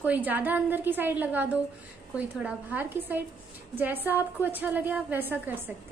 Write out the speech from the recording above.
कोई ज़्यादा अंदर की साइड लगा दो, कोई थोड़ा बाहर की साइड, जैसा आपको अच्छा लगे आप वैसा कर सकते हैं।